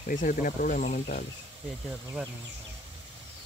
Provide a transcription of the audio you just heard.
Me dice que tenía problemas mentales. Sí, tiene problemas mentales.